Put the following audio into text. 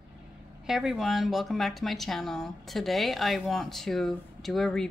Hey everyone, welcome back to my channel. Today I want to do a